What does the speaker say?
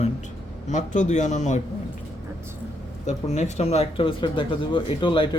মাত্র 2 আনা 9 পয়েন্ট। আচ্ছা। তারপর নেক্সট আমরা একটা ব্রেসলেট দেখা দেবো, এটাও লাইট।